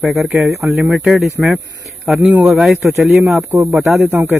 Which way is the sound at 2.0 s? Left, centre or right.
Centre.